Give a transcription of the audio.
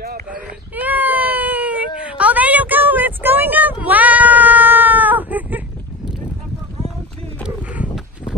Yay! Oh, there you go. It's going up. Wow!